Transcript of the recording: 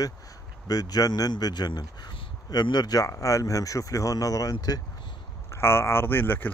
بتجنن بتجنن. بنرجع المهم شوف لي هون نظرة، انت عارضين لك.